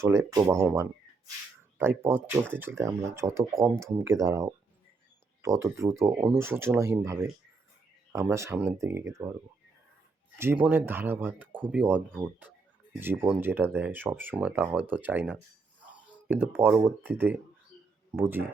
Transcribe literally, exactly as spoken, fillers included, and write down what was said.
আসলে প্রবাহমান। তাই পথ চলতে চলতে আমরা যত কম থমকে দাঁড়াও, তত দ্রুত অনুশোচনাহীনভাবে আমরা সামনের দিকে এগোতে পারবো। জীবনের ধারাপাত খুবই অদ্ভুত। জীবন যেটা দেয় সবসময় তা হয়তো চাই না, কিন্তু পরবর্তীতে বুঝি।